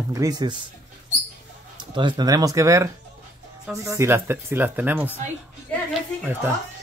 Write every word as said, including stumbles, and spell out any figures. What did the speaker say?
Grises. Entonces tendremos que ver si las, te- si las tenemos. Ahí está.